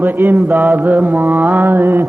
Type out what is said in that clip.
imdadıma.